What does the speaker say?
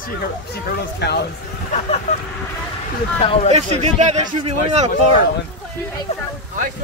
She hurdles cows. She's a cow wrestler. If she did that, then she'd be living on a farm.